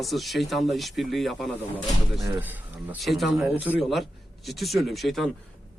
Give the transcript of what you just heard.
Şeytanla işbirliği yapan adamlar arkadaşlar. Evet. Allah Şeytanla oturuyorlar. Ciddi söylüyorum, şeytan.